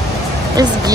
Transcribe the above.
It's